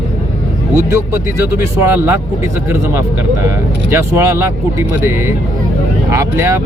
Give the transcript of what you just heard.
उद्योगपतीचं तुम्ही 16 लाख कोटीचं कर्ज माफ करता, ज्या 16 लाख कोटीमध्ये आपल्या.